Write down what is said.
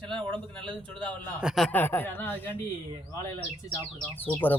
எல்லாம் உடம்புக்கு நல்லதுன்னு சொல்லுதாவல்ல, சரி, அதான் அதுக்காண்டி வாழை இலை வச்சு சாப்பிடுதோம். சூப்பர்.